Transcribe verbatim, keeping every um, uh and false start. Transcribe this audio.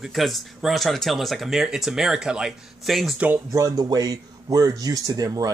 Because Ron's trying to tell him it's like Amer- it's America, like things don't run the way we're used to them running.